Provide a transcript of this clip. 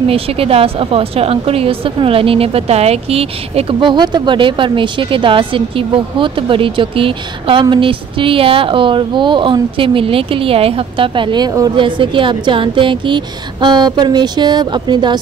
परमेश्वर के दास अपोस्टल अंकुर यूसुफ नरूला ने बताया कि एक बहुत बड़े परमेश्वर के दास, जिनकी बहुत बड़ी जो कि मिनिस्ट्री है, और वो उनसे मिलने के लिए आए हफ्ता पहले। और जैसे कि आप जानते हैं कि परमेश्वर अपने दास।